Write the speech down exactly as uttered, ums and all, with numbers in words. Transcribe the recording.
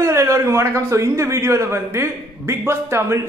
எல்லோருக்கும் வணக்கம். ஸோ இந்த வீடியோவில் வந்து பிக் பாஸ் தமிழ்.